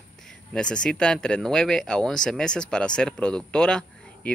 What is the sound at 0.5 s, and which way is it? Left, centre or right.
Speech, centre.